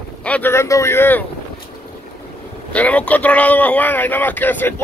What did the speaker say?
Ah, tocando video. Tenemos controlado a Juan, hay nada más que 6.